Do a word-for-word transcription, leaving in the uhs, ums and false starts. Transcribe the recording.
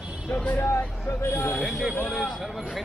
ভেন্ডি ফলের শরবত।